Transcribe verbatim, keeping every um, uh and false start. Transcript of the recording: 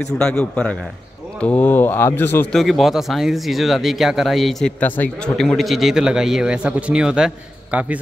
उठा के ऊपर रखा है। तो आप जो सोचते हो कि बहुत आसानी से चीज़ें हो जाती है, क्या करा यही से इतना सा छोटी मोटी चीज़ें ही तो लगाई है, वैसा कुछ नहीं होता है। काफ़ी।